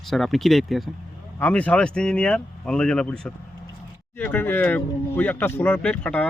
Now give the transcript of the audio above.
Sir, আপনি কী দায়িত্বে আছেন? আমি সাব ইঞ্জিনিয়ার, মালদা জেলা পরিষদ। ওই একটা সোলার প্লেট ফাটা।